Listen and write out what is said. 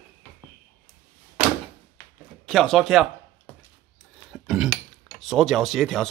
翘，煞翘，手脚协调。